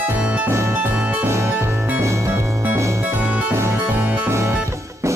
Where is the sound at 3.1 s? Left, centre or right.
Right.